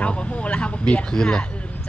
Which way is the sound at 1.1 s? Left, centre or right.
Centre.